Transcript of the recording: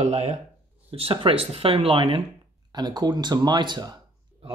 Layer, which separates the foam lining, and according to Mitre,